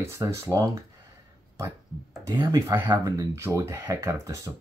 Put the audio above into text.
It's this long, but damn if I haven't enjoyed the heck out of this.